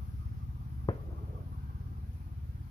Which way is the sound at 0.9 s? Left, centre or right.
Centre.